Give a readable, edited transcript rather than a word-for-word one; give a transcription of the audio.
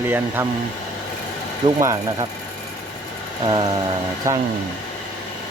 เรียนทำ ลูกหมากนะครับ ช่าง